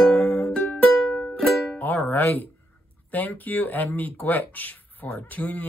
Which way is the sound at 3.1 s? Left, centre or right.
Left.